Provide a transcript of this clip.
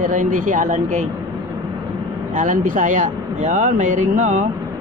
Pero hindi si Alan Kay. Alan Bisaya. Ayan, may ring na oh.